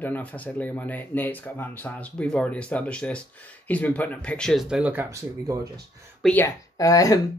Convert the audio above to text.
Don't know if I said Liam or Nate. Nate's got Van Size. We've already established this. He's been putting up pictures. They look absolutely gorgeous. But yeah,